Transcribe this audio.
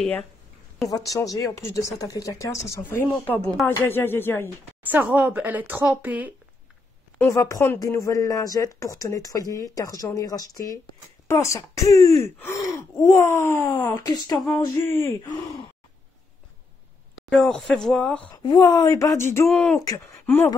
Hein. On va te changer, en plus de ça, t'as fait caca, ça sent vraiment pas bon. Aïe, aïe, aïe, aïe, aïe. Sa robe, elle est trempée. On va prendre des nouvelles lingettes pour te nettoyer, car j'en ai racheté. Pas ça pue! Waouh! Qu'est-ce que t'as mangé? Alors, fais voir. Waouh, et bah dis donc! Moi,